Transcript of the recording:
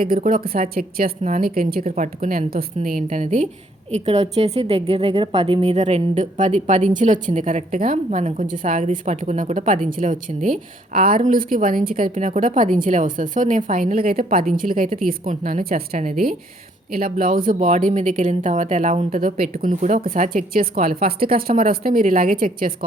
దగ్గర కూడా ఒకసారి చెక్ చేస్తున్నాను. ఇక్కడి నుంచి ఇక్కడ పట్టుకుని ఎంత వస్తుంది ఏంటనేది. ఇక్కడ వచ్చేసి దగ్గర దగ్గర 10 మీద 2 10 ఇంచులు వచ్చింది కరెక్ట్గా. మనం కొంచెం సాగదీసి పట్టుకున్నా కూడా 10 ఇంచులే వచ్చింది. ఆర్మ్ లూజ్కి 1 ఇంచు కలిపినా కూడా 10 ఇంచులే వస్తుంది. సో నేను ఫైనల్గా అయితే 10 ఇంచులకి అయితే తీసుకుంటున్నాను చెస్ట్ అనేది. ఇలా బ్లౌజ్ బాడీ మీదకి వెళ్ళిన తర్వాత ఎలా ఉంటుందో పెట్టుకుని కూడా ఒకసారి చెక్ చేసుకోవాలి. ఫస్ట్ కస్టమర్ వస్తే మీరు ఇలాగే చెక్ చేసుకోవాలి.